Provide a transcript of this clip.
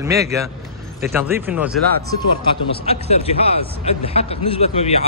الميجا لتنظيف النوزلات 6 ورقات ونص، أكثر جهاز عندنا حقق نسبه مبيعات.